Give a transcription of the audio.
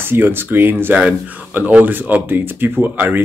See on screens and on all these updates, people are really